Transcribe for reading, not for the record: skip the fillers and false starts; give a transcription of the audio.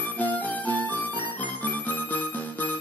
(no speech)